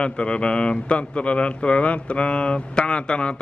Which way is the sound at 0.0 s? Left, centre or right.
Left.